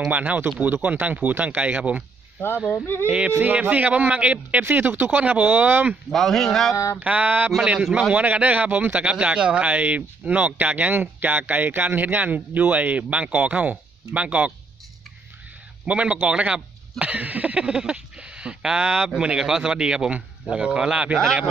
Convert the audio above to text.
บ้านเฮาทุกผู้ทุกคน ทั้งผู้ทั้งไกลครับผม ครับผม FC FC ครับผม มัก FC ทุกคนครับผม บ่าวเฮงครับ ครับ มาเล่นมาหัวกันเด้อครับผม สกลับจากไอ้ นอกจากหยัง จากไอ้การเฮ็ดงานอยู่ไอ้บางกอกเฮา บางกอก บ่แม่นบางกอกนะครับ ครับ มื้อนี้ก็ขอสวัสดีครับผม แล้วก็ขอลาเพียงเท่านี้ครับผม